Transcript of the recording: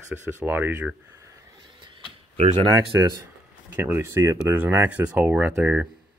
Access this a lot easier. There's an access, can't really see it, but there's an access hole right there.